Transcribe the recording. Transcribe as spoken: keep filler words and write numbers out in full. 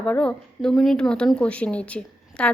আবারও দু মিনিট মতন কষিয়ে নিচ্ছি। তার।